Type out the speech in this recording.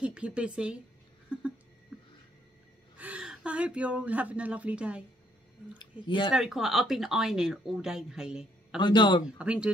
Keep you busy. I hope you're all having a lovely day. It's very quiet. I've been ironing all day, Hayley. I know. I've been doing.